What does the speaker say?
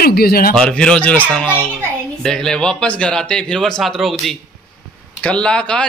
रुक गयो जना। और फिर वो जो रास्ता में देख ले, वापस घर आते ही फिर बरसात रोक दी। कलाकार।